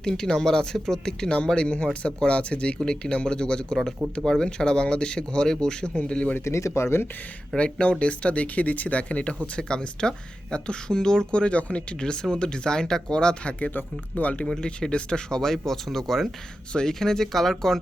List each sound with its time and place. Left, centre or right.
0.0 s speech: centre
6.3 s speech: left
7.5 s speech: left
9.6 s speech: left
14.4 s speech: centre
15.4 s speech: centre